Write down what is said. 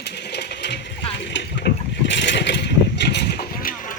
Yan.